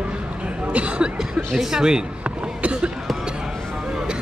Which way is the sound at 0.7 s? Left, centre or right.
Right.